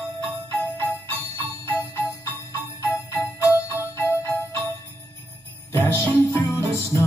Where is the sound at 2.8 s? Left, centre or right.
Left.